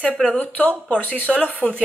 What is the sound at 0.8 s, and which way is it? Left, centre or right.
Speech, left.